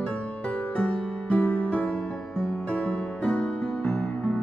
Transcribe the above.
(no speech)